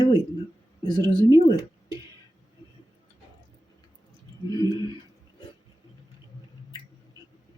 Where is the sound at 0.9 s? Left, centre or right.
Centre.